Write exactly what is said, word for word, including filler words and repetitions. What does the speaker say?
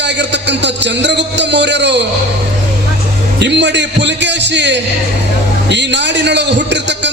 ಆಗಿರ್ತಕ್ಕಂಥ ಚಂದ್ರಗುಪ್ತ ಮೌರ್ಯರು, ಇಮ್ಮಡಿ ಪುಲಿಕೇಶಿ, ಈ ನಾಡಿನೊಳಗೆ ಹುಟ್ಟಿರ್ತಕ್ಕಂಥ.